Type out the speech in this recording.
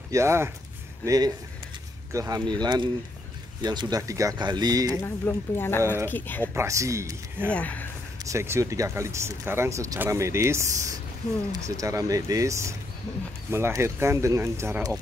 Ya, ini kehamilan yang sudah 3 kali. Karena belum punya anak laki. Operasi. Iya. Seksio 3 kali sekarang secara medis. Secara medis melahirkan dengan cara